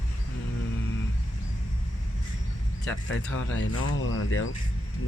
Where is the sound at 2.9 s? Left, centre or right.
Left.